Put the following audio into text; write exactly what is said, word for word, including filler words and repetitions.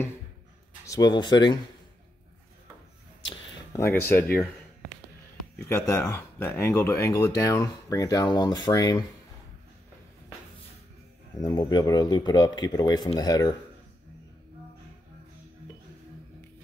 Swivel fitting. And like I said, you're, you've got that, that angle to angle it down, bring it down along the frame, and then we'll be able to loop it up, keep it away from the header.